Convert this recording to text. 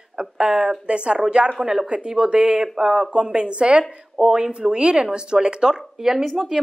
desarrollar con el objetivo de convencer o influir en nuestro lector y al mismo tiempo.